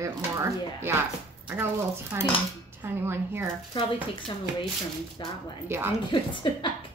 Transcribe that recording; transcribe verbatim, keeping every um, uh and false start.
Bit more. Yeah. Yeah. I got a little tiny, tiny one here. Probably take some away from that one. Yeah. And give it to that.